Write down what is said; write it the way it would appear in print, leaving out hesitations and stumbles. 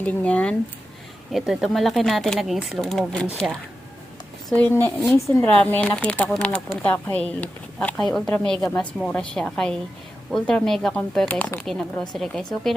Din yan. Ito malaki natin, naging slow moving siya. So, yung Nissin Ramen, nakita ko nung nagpunta ako kay Ultra Mega, mas mura siya kay Ultra Mega compare kay Suki na Grocery. Kay Suki.